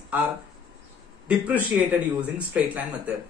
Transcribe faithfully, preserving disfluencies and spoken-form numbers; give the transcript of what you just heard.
Are depreciated using straight line method.